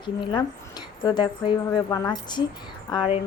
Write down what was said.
নিলাম। তো দেখো এইভাবে বানাচ্ছি। আর এর।